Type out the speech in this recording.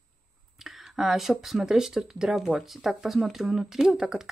Еще посмотреть, что-то доработать. Так, посмотрим внутри. Вот так.